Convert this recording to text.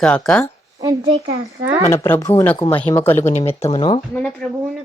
కాక అంతేకాక మన ప్రభువునకు మహిమ కలుగు నిమిత్తమును మన ప్రభువును.